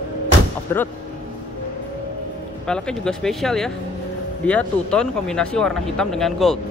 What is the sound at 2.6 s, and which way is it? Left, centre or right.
A man's voice, centre.